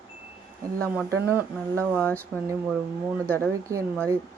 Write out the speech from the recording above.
எல்லா மட்டனும் நல்லா வாஷ் பண்ணி ஒரு 3 தடவைக்கு இந்த மாதிரி.